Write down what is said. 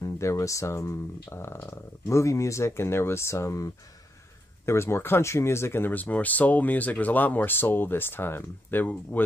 There was some movie music, and there was more country music, and there was more soul music. There was a lot more soul this time. There was